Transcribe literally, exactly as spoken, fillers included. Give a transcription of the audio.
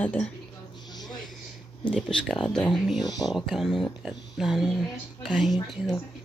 Depois que ela dorme, eu coloco ela no, lá no carrinho de novo.